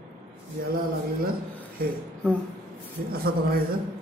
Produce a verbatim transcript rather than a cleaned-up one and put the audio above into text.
याला लागलेलं हे हां. हे असं पकडायचं.